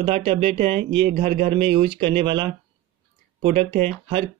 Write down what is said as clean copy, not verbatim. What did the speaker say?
Tablet है, ये घर घर में यूज करने वाला प्रोडक्ट है। हर